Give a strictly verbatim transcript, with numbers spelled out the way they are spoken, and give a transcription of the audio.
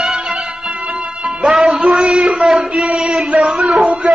بازووی مەردی لە مل و.